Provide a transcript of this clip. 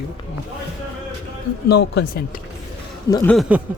No consent. No.